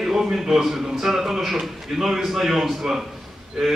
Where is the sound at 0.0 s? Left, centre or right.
Centre.